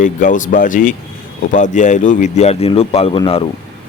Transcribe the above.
గౌస్ బాజీ, ఉపాధ్యాయులు, విద్యార్థినులు పాల్గొన్నారు.